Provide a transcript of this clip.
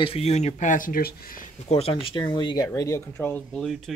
For you and your passengers. Of course, on your steering wheel, you got radio controls, Bluetooth.